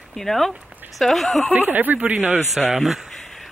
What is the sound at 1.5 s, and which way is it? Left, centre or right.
Speech, right.